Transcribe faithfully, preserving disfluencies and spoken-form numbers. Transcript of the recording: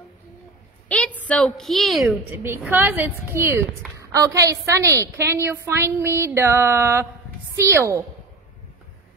It's so cute because it's cute. Okay, Sunny, can you find me the seal?